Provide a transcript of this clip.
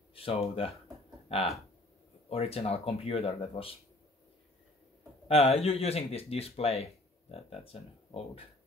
Show the original computer that was using this display. That's an old.